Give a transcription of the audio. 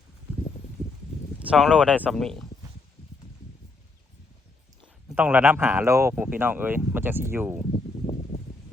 2 โลได้ส่ำนี้ มันต้องระดับ 5 โลพู้นพี่น้องเอ้ย มันจั่งสิอยู่